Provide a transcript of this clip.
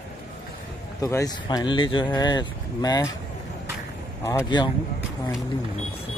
तो guys finally जो है मैं आ गया हूँ फाइनली।